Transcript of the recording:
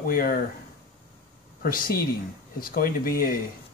We are proceeding. It's going to be a